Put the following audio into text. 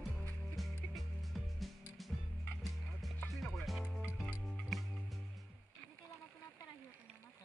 きついなこれ。水気がなくなったら火を止めます。